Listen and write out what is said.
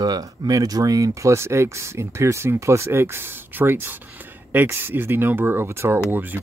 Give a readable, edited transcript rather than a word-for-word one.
Mana Drain plus X and Piercing plus X traits. X is the number of Avatar orbs you